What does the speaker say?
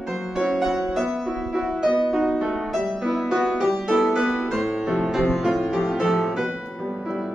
(no speech)